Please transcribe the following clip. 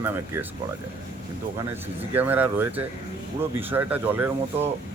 নামে কেস করা যায়, কিন্তু ওখানে সিসি ক্যামেরা রয়েছে, পুরো বিষয়টা জলের মতো।